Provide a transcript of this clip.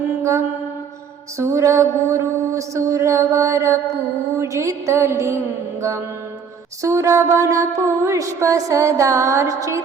सुरगुरुसुरवरपूजितलिङ्गं सुरवनपुष्पसदार्चितलिङ्गं।